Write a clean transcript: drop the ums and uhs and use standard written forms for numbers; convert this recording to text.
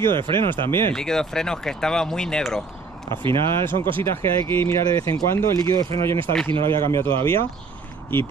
Líquido de frenos también. El líquido de frenos que estaba muy negro. Al final son cositas que hay que mirar de vez en cuando. El líquido de frenos yo en esta bici no lo había cambiado todavía. Y